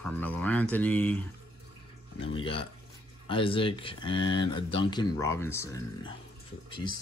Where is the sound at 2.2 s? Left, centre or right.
Centre.